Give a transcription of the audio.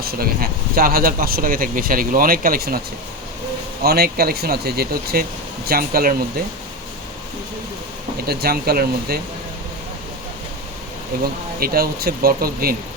500 টাকা, হ্যাঁ, 4500 টাকা থাকবে এই শাড়িগুলো। অনেক কালেকশন আছে, অনেক কালেকশন আছে। যেটা হচ্ছে জাম কালার মধ্যে, এটা জাম কালার মধ্যে, এবং এটা হচ্ছে বটল গ্রিন।